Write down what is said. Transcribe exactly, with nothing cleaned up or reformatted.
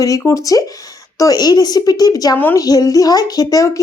তৈরি করছি। তো এই রেসিপিটি যেমন হেলদি হয়, খেতেও।